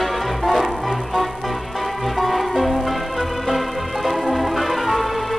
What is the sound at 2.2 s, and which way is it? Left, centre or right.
Music, centre.